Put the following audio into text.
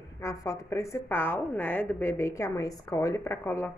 A foto principal, né, do bebê que a mãe escolhe para colocar.